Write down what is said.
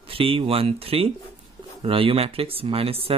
3 1 3 र यो matrix -7।